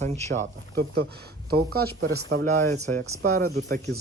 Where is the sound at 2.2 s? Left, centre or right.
Right.